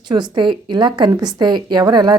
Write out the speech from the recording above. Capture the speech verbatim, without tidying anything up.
చూస్తే, ఇలా కనిపిస్తే ఎవరు ఎలా.